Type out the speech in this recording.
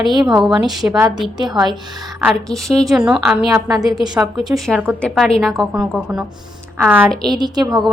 ভগবানের সেবা দিতে হয় আর কি, সেই জন্য আমি আপনাদেরকে সব কিছু শেয়ার করতে পারি না কখনো কখনো। আর এইদিকে ভগবান।